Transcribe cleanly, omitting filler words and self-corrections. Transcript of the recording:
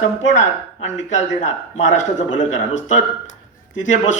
संपवणार आणि निकाल देणार. महाराष्ट्राचं भलं करा. नुसतं तिथे बस.